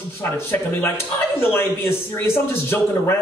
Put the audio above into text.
You try to check them, they like, oh, you know I ain't being serious. I'm just joking around.